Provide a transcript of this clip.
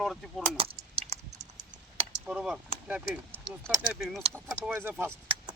वरती पूर्ण बरोबर टॅपिंग, नुसतं टॅपिंग, नुसतं तटवायचं फास्ट.